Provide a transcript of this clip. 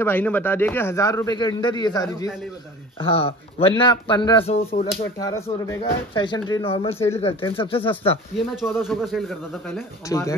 भाई ने बता दिया कि 1000 रुपए के अंदर ये सारी चीज। हाँ, वरना 1500, 1600, 1800 रुपए का fashion tree normal cell करते हैं, सबसे सस्ता। ये मैं 1400 का सेल करता था पहले, ठीक है।